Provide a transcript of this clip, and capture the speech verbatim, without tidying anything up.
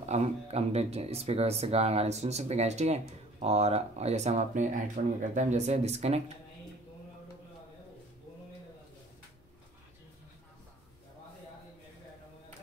हम अपने स्पीकर से गाना गाने सुन सकते हैं गाइस, ठीक है। और जैसे हम अपने हेडफोन में करते हैं, हम जैसे डिस्कनेक्ट।